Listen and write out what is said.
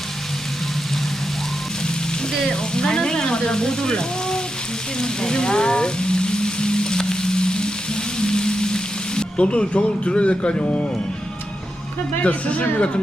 근데 엉간한 사람들은 못 올라. 드시면 돼요. 너도 저거 들어야 될 거 아니오. 일단 수술비 같은.